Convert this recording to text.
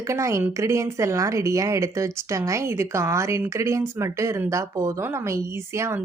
இதுக்கு நான் இன்க்ரீடியன்ட்ஸ் எல்லாம் ரெடியாக எடுத்து வச்சுட்டேங்க. இதுக்கு 6 இன்க்ரீடியன்ட்ஸ் மட்டும் இருந்தால் போதும். நம்ம ஈஸியாக வந்து.